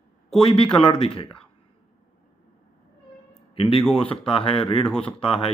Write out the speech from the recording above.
कोई भी कलर दिखेगा, इंडिगो हो सकता है, रेड हो सकता है,